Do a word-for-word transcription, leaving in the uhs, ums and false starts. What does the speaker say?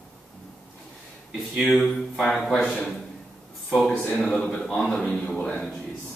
If you, final question, focus in a little bit on the renewable energies.